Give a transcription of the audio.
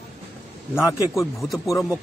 ना कि कोई भूतपूर्व।